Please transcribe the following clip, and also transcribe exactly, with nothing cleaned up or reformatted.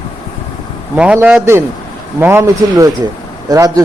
মহালয়ার দিন মহামিছিল রয়েছে রাজ্য।